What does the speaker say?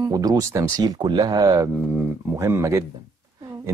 ودروس تمثيل كلها مهمة جدا.